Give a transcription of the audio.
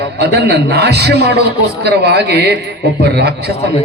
ಅದನ್ನ ನಾಶ ಮಾಡೋದಕ್ಕೋಸ್ಕರವಾಗಿ ಒಬ್ಬ ರಾಕ್ಷಸನ.